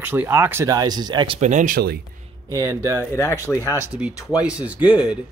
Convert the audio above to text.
Actually oxidizes exponentially, and it actually has to be twice as good.